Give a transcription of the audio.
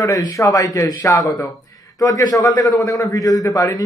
সবাইকে স্বাগত। তো আজকে সকাল থেকে তোমাদের কোনো ভিডিও দিতে পারিনি।